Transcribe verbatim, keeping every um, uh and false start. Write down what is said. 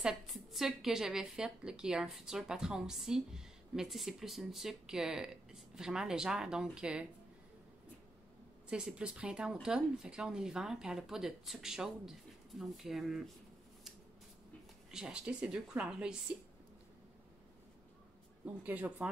Sa petite tuque que j'avais faite, là, qui est un futur patron aussi. Mais tu sais, c'est plus une tuque euh, vraiment légère. Donc, euh, tu sais, c'est plus printemps-automne. Fait que là, on est l'hiver, puis elle n'a pas de tuque chaude. Donc, euh, j'ai acheté ces deux couleurs-là ici. Donc, je vais pouvoir